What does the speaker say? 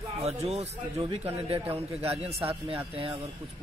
और जो भी कैंडिडेट है उनके गार्जियन साथ में आते हैं। अगर कुछ।